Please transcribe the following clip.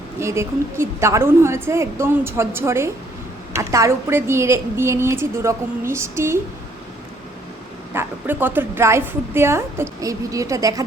এই দেখুন কি দারুণ হয়েছে, একদম ঝরঝরে। আর তার উপরে দিয়ে দিয়ে নিয়েছি দুরকম মিষ্টি, তার উপরে কত ড্রাই ফ্রুট দেওয়া। তো এই ভিডিওটা দেখার।